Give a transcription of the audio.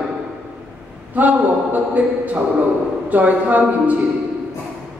他獲得的酬勞在他面前。